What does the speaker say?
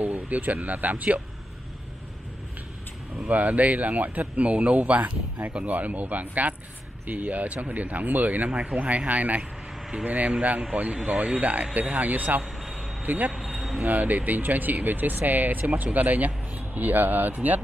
Tiêu chuẩn là 8 triệu. Và đây là ngoại thất màu nâu vàng hay còn gọi là màu vàng cát. Thì trong thời điểm tháng 10 năm 2022 này thì bên em đang có những gói ưu đãi tới khách hàng như sau. Thứ nhất, để tính cho anh chị về chiếc xe trước mắt chúng ta đây nhé. Thì thứ nhất.